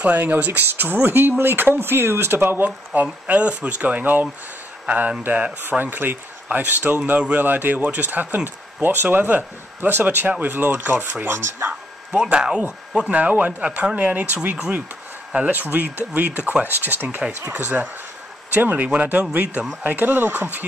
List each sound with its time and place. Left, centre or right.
0.0 s speech: right
11.2 s speech: right
12.3 s speech: centre; by 20.6 s right